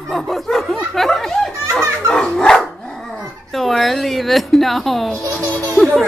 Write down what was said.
Thor, leave it. No.